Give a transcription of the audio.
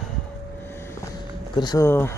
그래서.